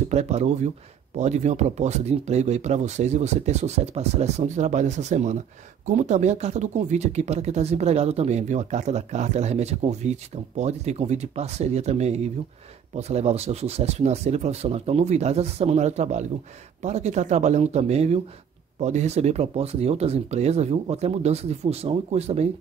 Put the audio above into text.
Se preparou, viu? Pode vir uma proposta de emprego aí para vocês e você ter sucesso para a seleção de trabalho essa semana. Como também a carta do convite aqui para quem está desempregado também, viu? A carta da carta, ela remete a convite, então pode ter convite de parceria também aí, viu? Possa levar você ao sucesso financeiro e profissional. Então, novidades essa semana na área do trabalho, viu? Para quem está trabalhando também, viu? Pode receber proposta de outras empresas, viu? Ou até mudança de função e com isso também.